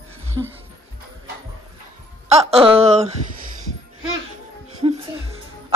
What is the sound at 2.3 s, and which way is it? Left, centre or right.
Speech, centre.